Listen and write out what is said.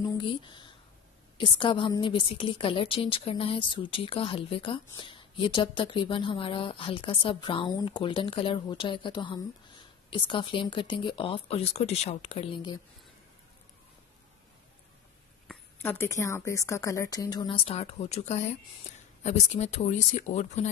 भूनूंगी। इसका अब हमने basically colour change करना है सूजी का हलवे का। ये जब तकरीबन हमारा हल्का सा brown golden colour हो जाएगा तो हम इसका फ्लेम कर देंगे ऑफ और इसको डिश आउट कर लेंगे। अब देखिए यहाँ पे इसका कलर चेंज होना स्टार्ट हो चुका है। अब इसकी मैं थोड़ी सी और भुनाई।